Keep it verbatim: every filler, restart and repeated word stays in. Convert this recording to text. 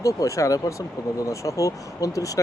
পয়সা, আড়াই পার্সেন্ট প্রণোদনা সহ উনত্রিশ টাকা।